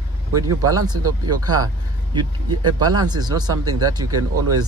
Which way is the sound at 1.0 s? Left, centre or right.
Right.